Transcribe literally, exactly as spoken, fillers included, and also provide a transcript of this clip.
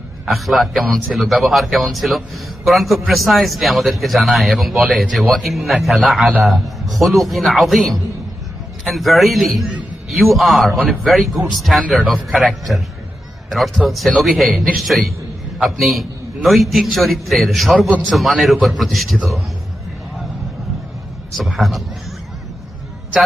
আখলাক কেমন ছিল, ব্যবহার কেমন ছিল, কোরআন খুব প্রিসাইজলি আমাদেরকে জানায় এবং বলে যে ওয়া ইন্নাকা লাআলা খুলুকিন আযীম, and verily you are on a very good standard of character. এর অর্থ হচ্ছে, নবী হে, নিশ্চয়ই আপনি নৈতিক চরিত্রের সর্বোচ্চ মানের উপর প্রতিষ্ঠিত। সুবহানাল্লাহ।